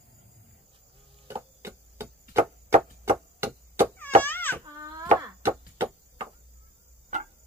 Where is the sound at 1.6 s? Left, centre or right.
Centre.